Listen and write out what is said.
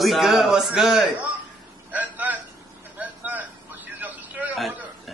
We good. What's good? That's nice. That's nice. But she's your sister or your mother?